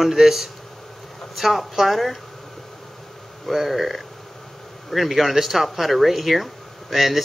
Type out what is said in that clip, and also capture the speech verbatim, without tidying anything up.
To this top platter, where we're gonna be going to this top platter right here, and this.